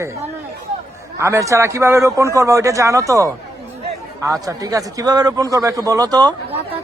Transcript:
আমের চারা কিভাবে রোপণ করবো ওইটা জানো তো? আচ্ছা ঠিক আছে, কিভাবে রোপণ করবো একটু বলো তো।